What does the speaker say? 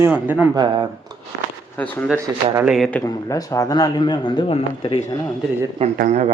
வந்து நம்ம சுந்தர் சி சாரால் ஏற்றுக்க முடியல. ஸோ அதனாலையுமே வந்து one of the ரீசனாக வந்து ரிஜெக்ட் பண்ணிட்டாங்க.